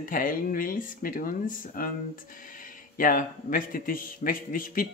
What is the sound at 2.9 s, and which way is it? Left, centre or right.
A man's voice, left.